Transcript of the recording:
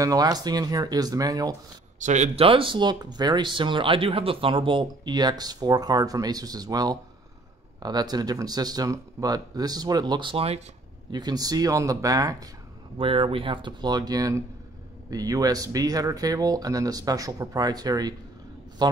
And the last thing in here is the manual. So it does look very similar. I do have the Thunderbolt EX4 card from ASUS as well. That's in a different system, but this is what it looks like. You can see on the back where we have to plug in the USB header cable and then the special proprietary